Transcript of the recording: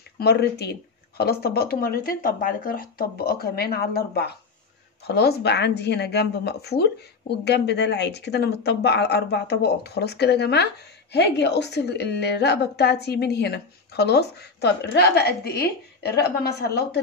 مرتين. خلاص طبقته مرتين. طب بعد كده رحت طبقاه كمان على الأربعة. خلاص بقى عندي هنا جنب مقفول والجنب ده العادي كده، أنا متطبق على الأربع طبقات. خلاص كده يا جماعة هاجي اقص الرقبة بتاعتي من هنا. خلاص طب الرقبة قد إيه؟ الرقبة مثلا لو